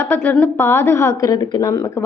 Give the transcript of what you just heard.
குழப்பத்திலிருந்து பாதுகாக்கிறதுக்கு, நமக்கு.